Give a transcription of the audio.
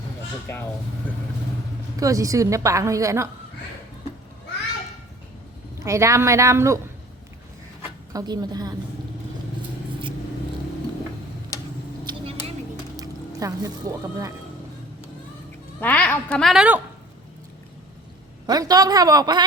คือเก่า คือว่าสิซื่นในปากหน่อยเอื้อยเนาะ ไอ้ดำ ไอ้ดำลูก เขากินมาแต่หาน สั่งเห็ดปวกกับเอื้อย ลา เอาเข้ามาเด้อลูก ฝนตก ถ้าบ่ออกไปหา